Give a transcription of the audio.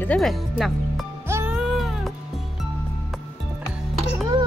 দেবে না।